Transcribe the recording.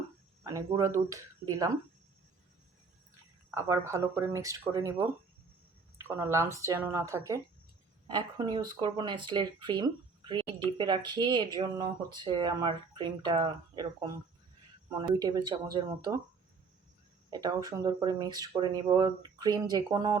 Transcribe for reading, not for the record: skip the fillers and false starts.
মানে গুঁড়ো দুধ দিলাম। আবার ভালো করে মিক্সড করে নিব, কোনো লাম্পস যেন না থাকে। এখন ইউজ করব নেসলের ক্রিম। ক্রিম ডিপে রাখি, এর জন্য হচ্ছে আমার ক্রিমটা এরকম মনে 2 টেবিল চামচের মতো। এটাও সুন্দর করে মিক্সড করে নিব। ক্রিম যে কোনো।